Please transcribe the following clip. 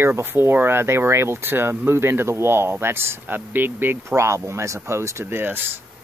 Before they were able to move into the wall. That's a big, big problem as opposed to this.